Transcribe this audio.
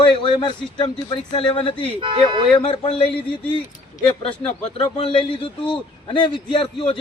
OMR સિસ્ટમથી પરીક્ષા લેવા નથી, એ ઓએમઆર પણ લઈ લીધી હતી, એ પ્રશ્નપત્ર પણ લઈ લીધું હતું અને વિદ્યાર્થીઓ.